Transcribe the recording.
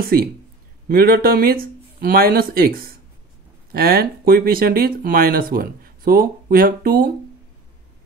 See, middle term is minus x and coefficient is minus 1. So we have to